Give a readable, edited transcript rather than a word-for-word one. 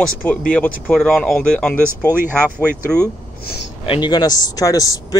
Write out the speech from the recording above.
Be able to put it on this pulley halfway through, and you're gonna try to spin.